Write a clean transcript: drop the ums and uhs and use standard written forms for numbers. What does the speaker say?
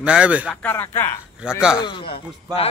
ना बे। राका राका। राका। पुष्पा।